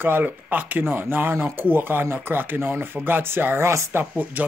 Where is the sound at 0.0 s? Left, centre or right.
Right.